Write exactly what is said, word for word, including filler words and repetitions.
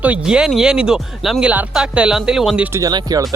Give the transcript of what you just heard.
ಅಥವಾ ಏನು ಏನಿದು ನಮಗಿಲ್ಲ ಅರ್ಥ ಆಗ್ತಾ ಇಲ್ಲ ಅಂತೇಳಿ ಒಂದಿಷ್ಟು ಜನ ಕೇಳ್ತಾರೆ.